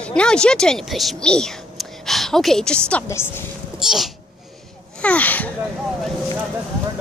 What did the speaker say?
Now it's your turn to push me. Okay, just stop this.